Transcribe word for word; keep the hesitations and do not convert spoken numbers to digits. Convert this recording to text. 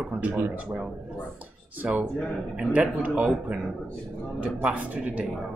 Microcontroller as well. So, and that would open the path to the data.